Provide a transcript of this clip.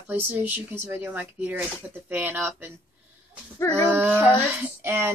PlayStation, because if I do on my computer, I have to put the fan up and